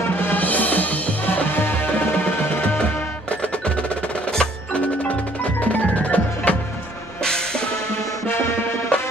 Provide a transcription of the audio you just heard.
(no speech)